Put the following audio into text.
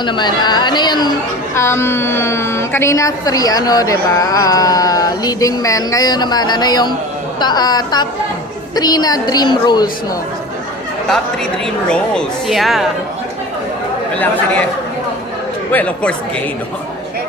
Naman, ano yung kanina three, ano, 'di ba? Leading men. Ngayon naman, ano yung top 3 na dream roles mo? Top 3 dream roles. Yeah. Wala kasi. Well, of course, gay, no?